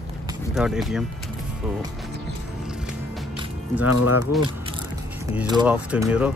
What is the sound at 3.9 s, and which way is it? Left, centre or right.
Speech, left.